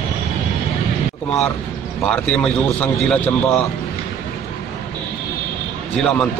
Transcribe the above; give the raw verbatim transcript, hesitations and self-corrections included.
कुमार, भारतीय मजदूर संघ जिला चंबा जिला मंत्री।